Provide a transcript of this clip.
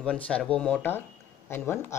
One servo motor and one.